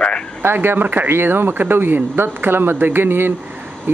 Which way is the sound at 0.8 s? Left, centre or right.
Right.